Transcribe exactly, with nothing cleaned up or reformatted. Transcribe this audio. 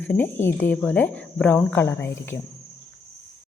ഇതേപോലെ ബ്രൗൺ കളറായിരിക്കും.